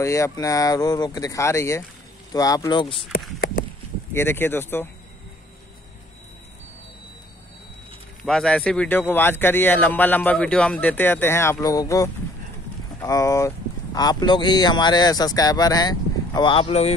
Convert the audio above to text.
ये अपना रो रो के दिखा रही है। तो आप लोग ये देखिए दोस्तों, बस ऐसी वीडियो को वॉच करिए। लंबा लंबा वीडियो हम देते रहते हैं आप लोगों को, और आप लोग ही हमारे सब्सक्राइबर हैं और आप लोग ही।